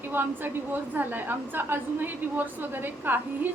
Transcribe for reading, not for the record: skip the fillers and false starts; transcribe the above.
किंवा आमचा डिवोर्स झालाय. आमचा अजूनही डिवोर्स वगैरे काहीही.